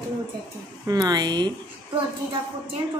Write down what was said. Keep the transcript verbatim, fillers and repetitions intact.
नाही. रोटी दाखवते.